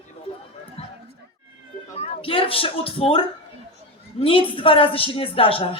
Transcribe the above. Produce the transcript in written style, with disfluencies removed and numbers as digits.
Pierwszy utwór, Nic dwa razy się nie zdarza.